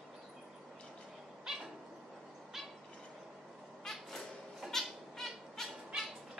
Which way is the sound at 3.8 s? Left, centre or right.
Centre.